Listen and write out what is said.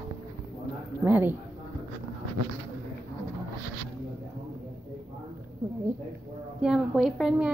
Maddie. Maddie. Do you have a boyfriend, Maddie?